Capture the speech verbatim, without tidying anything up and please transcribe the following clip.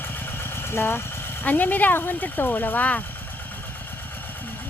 เหรอ อันนี้ไม่ได้เอาขึ้นจากโตแล้วว่า